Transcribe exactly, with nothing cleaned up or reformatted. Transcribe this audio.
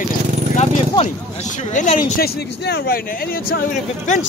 Now. Not being funny. They're not even chasing niggas down right now. Any time they've been.